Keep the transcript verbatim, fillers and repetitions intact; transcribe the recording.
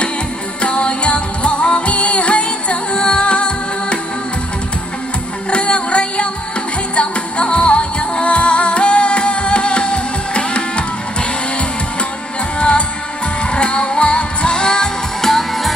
ก็ยังพอมีให้เจอ เรื่องระยำให้จำก็เยอะ ระหว่างฉันกับเธอ